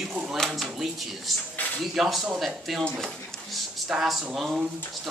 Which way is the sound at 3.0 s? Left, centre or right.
Centre.